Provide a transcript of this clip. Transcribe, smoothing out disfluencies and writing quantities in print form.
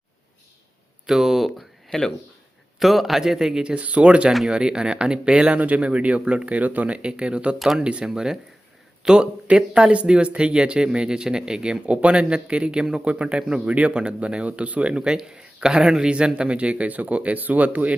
તો હેલો, તો આજે થઈ ગઈ છે 16 જાન્યુઆરી અને આની પહેલાંનો જે મેં વિડીયો અપલોડ કર્યો હતો ને એ કર્યો હતો 3 ડિસેમ્બરે. તો 43 દિવસ થઈ ગયા છે મેં જે છે ને એ ગેમ ઓપન જ નથી કરી, ગેમનો કોઈ પણ ટાઈપનો વિડીયો પણ નથી બનાવ્યો. તો શું એનું કંઈ કારણ, રીઝન તમે જે કહી શકો એ શું હતું એ?